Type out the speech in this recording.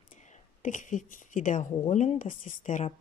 Ich wiederholen, das ist der.